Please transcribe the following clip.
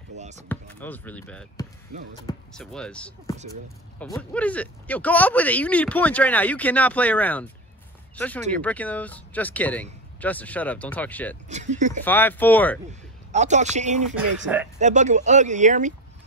The last one. That was really bad. No, it wasn't. Yes, it was. Was it really? Oh, what is it? Yo, go up with it. You need points right now. You cannot play around. Especially when you're bricking those. Just kidding. Justin, shut up. Don't talk shit. 5-4. I'll talk shit even if he makes it. That bucket was ugly, you hear me?